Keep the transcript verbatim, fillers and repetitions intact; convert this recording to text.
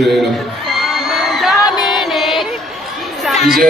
이제.